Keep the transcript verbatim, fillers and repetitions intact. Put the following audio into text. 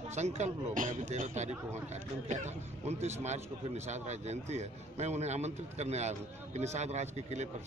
संकल्प लो। मैं अभी तेरह तारीख को वहाँ कार्यक्रम किया था, उनतीस मार्च को फिर निषाद राज जयंती है। मैं उन्हें आमंत्रित करने आया हूँ कि निषाद राज के किले पर।